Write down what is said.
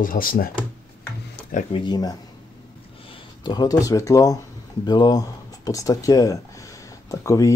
Zhasne, jak vidíme. Tohleto světlo bylo v podstatě takový.